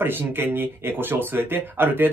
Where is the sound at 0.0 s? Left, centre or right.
Right.